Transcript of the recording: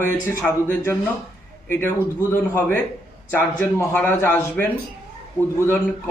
হয়েছে সাধুদের জন্য। এটা উদ্বোধন হবে, চারজন মহারাজ আসবেন উদ্বোধন।